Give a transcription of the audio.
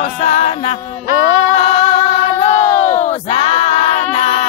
Hosanna, Hosanna.